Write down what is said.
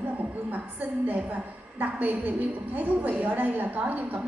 Là một gương mặt xinh đẹp và đặc biệt thì Uyên cũng thấy thú vị ở đây là có Dương Cẩm.